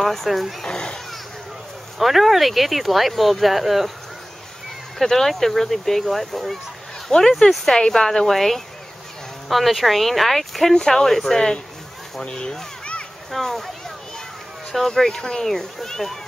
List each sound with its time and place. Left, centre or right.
0.0 s speech: centre
0.7 s a woman's voice: centre
2.0 s speech: centre
4.9 s speech: centre
7.1 s a woman's voice: centre
11.3 s speech: centre
13.3 s a woman's voice: centre
15.4 s speech: centre